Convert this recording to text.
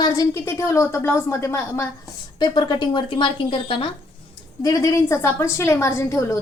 Margin किती ठेवलं होतं ब्लाऊजमध्ये पेपर कटिंगवरती मार्किंग करताना? 1.5-1.5 इंचाचं आपण शिलाई मार्जिन ठेवलं होतं.